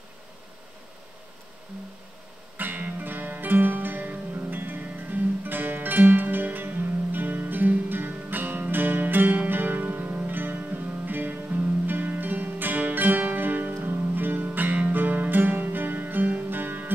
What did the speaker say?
(no speech)